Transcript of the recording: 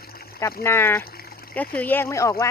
กับนา ก็คือแยกไม่ออกว่า